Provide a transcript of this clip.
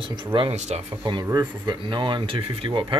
Awesome for running stuff. Up on the roof we've got 9 250 watt panels.